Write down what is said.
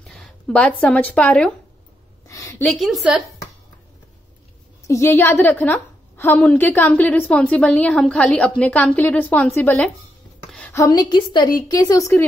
बात समझ पा रहे हो? लेकिन सर ये याद रखना, हम उनके काम के लिए रिस्पॉन्सिबल नहीं है, हम खाली अपने काम के लिए रिस्पॉन्सिबल हैं। हमने किस तरीके से उसकी।